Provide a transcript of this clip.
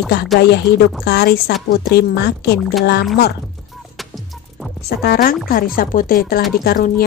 Gaya hidup Carissa Putri makin glamor. Sekarang Carissa Putri telah dikarunia.